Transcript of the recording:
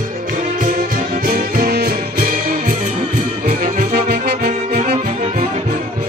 (no speech)